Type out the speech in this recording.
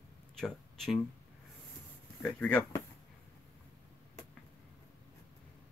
Cha-ching. Okay, here we go.